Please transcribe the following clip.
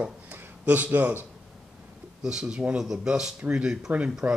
This does. This is one of the best 3D printing projects.